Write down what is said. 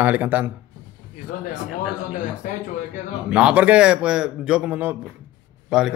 Salir cantando. ¿Y son de amor, son de despecho, de qué son? No, porque pues yo como no.